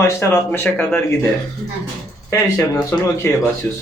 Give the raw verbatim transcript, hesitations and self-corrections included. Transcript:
Maçlar altmışa kadar gider. Her işlemden sonra OK'ye basıyorsun.